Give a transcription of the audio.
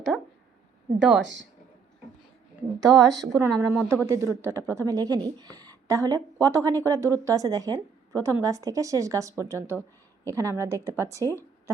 কত? 10। 10 গুণন আমরা মধ্যবর্তী দূরত্বটা প্রথমে লিখে নিই। তাহলে কতখানি করে দূরত্ব আছে দেখেন, প্রথম গাছ থেকে শেষ গাছ পর্যন্ত এখানে আমরা দেখতে পাচ্ছি।